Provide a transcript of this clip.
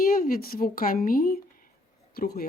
Від звука мі другої.